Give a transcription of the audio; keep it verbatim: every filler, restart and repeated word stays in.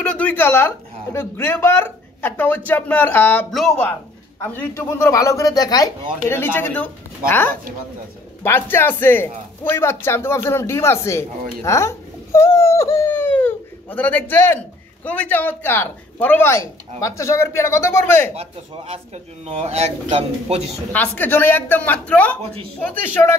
দুই কালার, এটা গ্রে বার, একটা হচ্ছে আপনার ব্লু বার। আমি যদি একটু বন্ধুরা ভালো করে দেখাই, এটা নিচে কিন্তু হ্যাঁ বাচ্চা আছে। কই বাচ্চা? আমি তো ভাবছিলাম ডিম আছে। হ্যাঁ বন্ধুরা দেখছেন, খুবই চমৎকার। বড় ভাই, বাচ্চা সহকারে পেয়ারা কত পড়বে? বাচ্চা সহ আজকের জন্য একদম পঁচিশশো। আজকের জন্য একদম মাত্র পঁচিশশো টাকা।